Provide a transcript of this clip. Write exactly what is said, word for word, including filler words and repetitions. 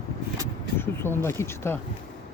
Şu sondaki çıta.